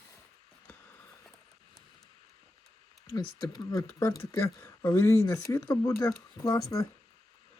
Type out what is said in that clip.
Ось тепер таке аварійне світло буде класне.